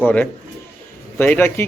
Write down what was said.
করে। তো এটা কি?